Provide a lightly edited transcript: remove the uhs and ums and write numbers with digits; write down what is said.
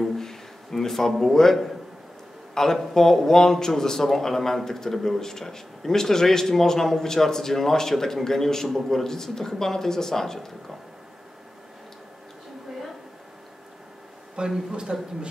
Fabuły, ale połączył ze sobą elementy, które były już wcześniej. I myślę, że jeśli można mówić o arcydzielności, o takim geniuszu Bogurodzicy, to chyba na tej zasadzie tylko. Dziękuję. Pani w ostatnim